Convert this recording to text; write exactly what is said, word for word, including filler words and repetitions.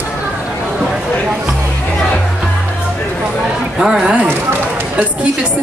All right, let's keep it simple.